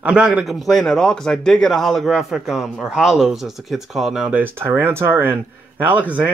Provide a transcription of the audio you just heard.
I'm not going to complain at all because I did get a holographic, or holos as the kids call it nowadays, Tyranitar and Alakazam.